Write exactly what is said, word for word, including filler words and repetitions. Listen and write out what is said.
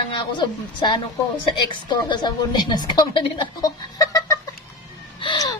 Nga ako sa, sa ano ko, sa ex ko, sa sabon din, na-scam na din ako.